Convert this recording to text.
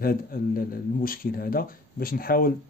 هذا المشكل هذا باش نحاول.